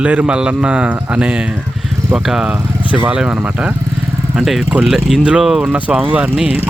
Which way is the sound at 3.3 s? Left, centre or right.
Right.